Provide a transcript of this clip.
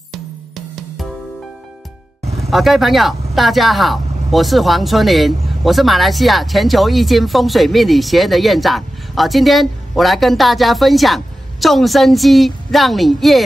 各位朋友，大家好，我是黄春林，我是马来西亚全球易经风水命理学院的院长。今天我来跟大家分享众生机，让你越。